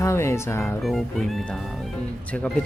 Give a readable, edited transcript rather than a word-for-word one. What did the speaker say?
사회자로 보입니다. 제가.